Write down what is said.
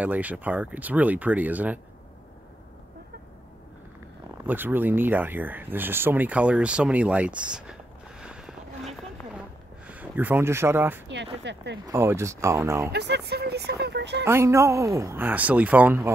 Lilacia Park. It's really pretty, isn't it? Looks really neat out here. There's just so many colors, so many lights. Your phone just shut off? Yeah, it does that thing. Oh, it just, oh no. It was at 77%. I know. Ah, silly phone. Well,